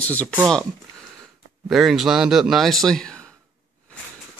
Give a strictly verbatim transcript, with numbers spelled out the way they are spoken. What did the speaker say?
This is a prop. Bearings lined up nicely.